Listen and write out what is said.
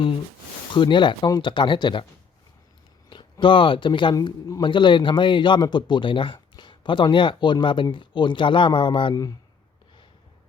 คืนนี้แหละต้องจัดการให้เสร็จอะ ก็จะมีการมันก็เลยทำให้ยอดมันปุดๆหน่อยนะ เพราะตอนเนี้ยโอนมาเป็นโอนกาล่ามาประมาณ